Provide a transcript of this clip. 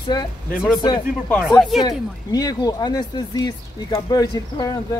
Lajmëroj policinë përpara. Ku je ti moj? Mjeku anestezist i ka bërë gjilpërën dhe.